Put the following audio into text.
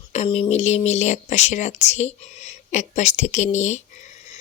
আমি মিলিয়ে মিলিয়ে এক পাশে রাখছি, এক পাশ থেকে নিয়ে।